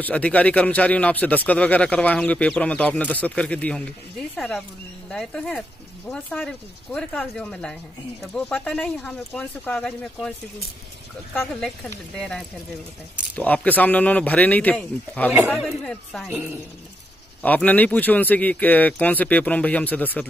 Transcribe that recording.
अधिकारी कर्मचारियों ने आपसे दस्तखत वगैरह करवाए होंगे पेपरों में, तो आपने दस्तखत करके दिए होंगे? जी सर, अब लाए तो हैं, बहुत सारे कोरे कागजों में लाए हैं, तो वो पता नहीं हमें कौन से कागज में कौन सी कागज लिख दे रहे हैं, फिर भी होते। तो आपके सामने उन्होंने भरे नहीं थे फार्म? कागज में साइन नहीं है। आपने नहीं पूछे उनसे कि कौन से पेपरों में भाई हमसे दस्तखत?